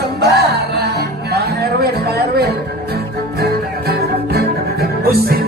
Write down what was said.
Pak Erwin, Pak Erwin.